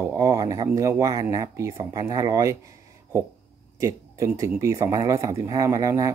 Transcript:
อ้อนะครับ เนื้อว่านนะปี 2567 จนถึงปี 2535 มาแล้วนะ